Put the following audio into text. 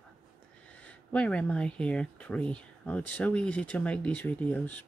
Where am I here? 3. Oh, it's so easy to make these videos.